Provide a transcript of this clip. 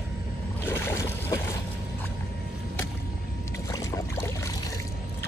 ครับ